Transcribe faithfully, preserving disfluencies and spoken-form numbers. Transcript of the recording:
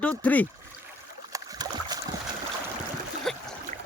Two three.